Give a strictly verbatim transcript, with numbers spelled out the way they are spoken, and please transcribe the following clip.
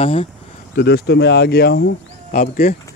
है। तो दोस्तों मैं आ गया हूँ आपके।